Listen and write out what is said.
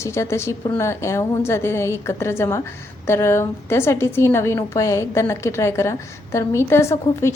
तशी पूर्ण होऊन जाते एकत्र जमा. तर त्यासाठीच ही नवीन उपाय आहे, एकदा नक्की ट्राय करा. तर मी तर असं खूप.